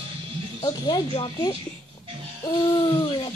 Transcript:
Okay, I dropped it. Ooh, that